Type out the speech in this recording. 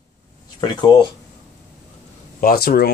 It's pretty cool. Lots of room.